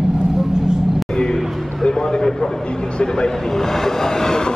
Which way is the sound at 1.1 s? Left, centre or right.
Centre.